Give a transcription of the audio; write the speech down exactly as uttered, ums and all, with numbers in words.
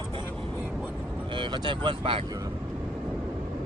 เออเขาใจบ้วนปากอยู่ครับ